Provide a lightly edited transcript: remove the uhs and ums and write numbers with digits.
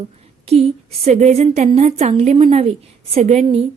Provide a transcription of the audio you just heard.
की सगळेजण त्यांना चांगले म्हणावे, सगळ्यांनी.